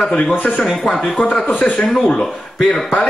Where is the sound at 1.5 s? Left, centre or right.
Left.